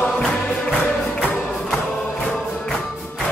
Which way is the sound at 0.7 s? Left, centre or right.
Left.